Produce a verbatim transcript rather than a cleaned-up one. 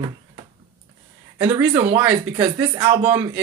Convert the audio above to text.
And the reason why is because this album